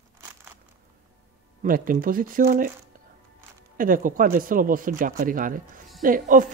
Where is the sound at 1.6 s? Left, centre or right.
Right.